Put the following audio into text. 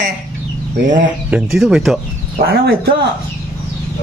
Weh, Lha ndi to wedok? Lanang wedok.